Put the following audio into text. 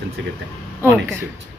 ಸಿಗುತ್ತೆ.